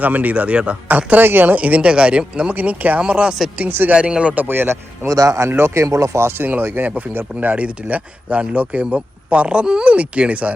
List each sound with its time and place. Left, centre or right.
0.0 s speech: right
0.9 s speech: right
1.5 s speech: right
2.6 s speech: right
3.0 s speech: right
3.7 s speech: right
3.9 s speech: right
4.4 s speech: right
5.5 s speech: right
6.4 s speech: right